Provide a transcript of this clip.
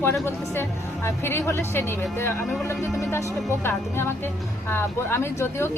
পরে বলতেছে ফ্রি হলে সে নিবে। তো আমি বললাম যে তুমি তো আসলে বোকা, তুমি আমাকে আমি যদিও।